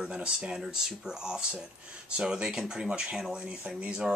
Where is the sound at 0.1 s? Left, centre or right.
Centre.